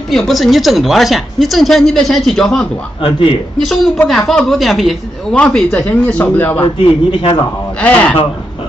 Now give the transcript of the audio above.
并不是你挣多少钱，你挣钱你得先去交房租。嗯，对。你什么不干，房租、电费、网费这些你少不了吧？对，你得先账好。哎。